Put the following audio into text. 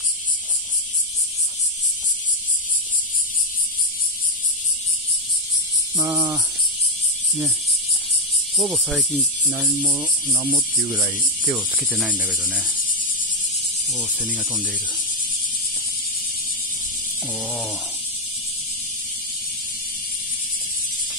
まあ、ね、ほぼ最近何も何もっていうぐらい手をつけてないんだけどね。おお、セミが飛んでいる。おお。